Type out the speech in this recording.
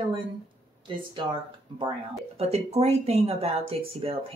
Feeling this dark brown. But the great thing about Dixiebelle